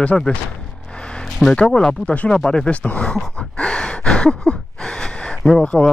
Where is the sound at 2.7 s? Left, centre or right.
Left.